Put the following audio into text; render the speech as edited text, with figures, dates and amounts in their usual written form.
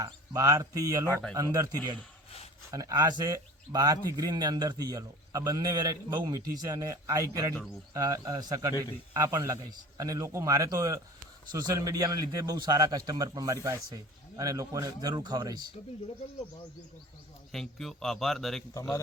બહારથી યલો, અંદરથી રેડ અને આ છે બહારથી ગ્રીન ને અંદરથી યલો. આ બંને વેરાયટી બહુ મીઠી છે અને આ એક વેરાયટી સકટેટી, આ પણ લગાવીશ. અને લોકો મારે તો સોશિયલ મીડિયાના લીધે બહુ સારા કસ્ટમર પણ મારી પાસે છે અને લોકોને જરૂર ખવડાવીશ. Thank you, આભાર દરેક.